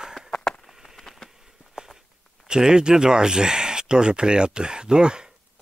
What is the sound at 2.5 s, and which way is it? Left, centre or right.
Speech, centre.